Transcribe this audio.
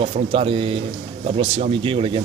Affrontare la prossima amichevole che è